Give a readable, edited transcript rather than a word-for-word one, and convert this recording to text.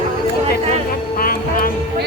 7 คนครับตาม